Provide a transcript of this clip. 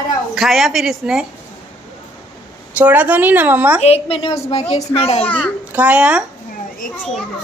खाया फिर इसने? छोड़ा तो नहीं ना मामा? एक मैंने उज़मा के इसमें डाल दी। खाया? हाँ, एक छोड़ दिया।